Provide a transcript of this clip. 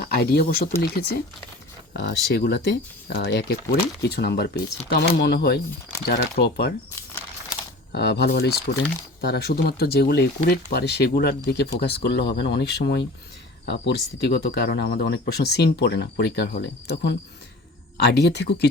Idea বশত লিখেছে, সেগুলাতে এক এক করে কিছু নাম্বার পেয়েছে। তো আমার মনে হয় যারা টপার, ভালো ভালো স্টুডেন্ট, তারা শুধুমাত্র যেগুলো একুরেট পারে সেগুলোর দিকে ফোকাস করলে হবে না। অনেক সময় পরিস্থিতিগত কারণে আমাদের অনেক প্রশ্ন সিন পড়ে না পরীক্ষার হলে, তখন আইডিয়া থেকেও কিছু।